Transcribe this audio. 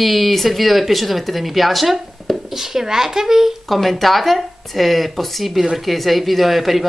Se il video vi è piaciuto mettete mi piace, iscrivetevi, commentate se è possibile, perché se il video è per i